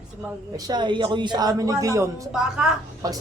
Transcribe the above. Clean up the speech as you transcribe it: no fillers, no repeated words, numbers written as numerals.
Eh siya, eh, ako yung sa amin ni Gion. Baka. Pag